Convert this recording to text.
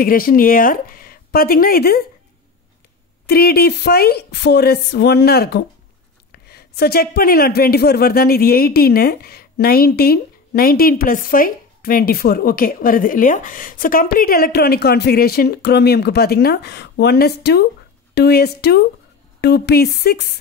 Configuration AR பார்த்தீங்கன்னா இது 3d5 4s1 இருக்கும். ஸோ செக் பண்ணிடலாம் 24 வருதான்னு. இது 18, 19, 19 + 5 24. ஓகே வருது இல்லையா? So complete electronic configuration குரோமியம்க்கு பார்த்தீங்கன்னா 1s2 2s2 2p6.